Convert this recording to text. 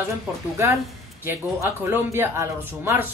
En Portugal, llegó a Colombia al Orsomarso.